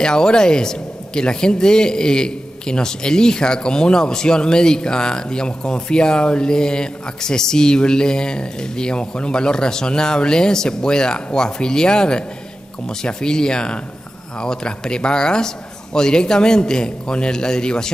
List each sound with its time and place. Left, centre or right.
0.0 s speech: centre